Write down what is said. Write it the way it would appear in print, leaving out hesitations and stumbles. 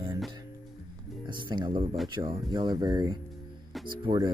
And that's the thing I love about y'all. Y'all are very supportive.